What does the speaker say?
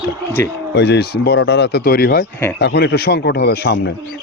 জি। ওই যে বড় তৈরি হয়। হ্যাঁ। এখন একটু সংকট হবে সামনে।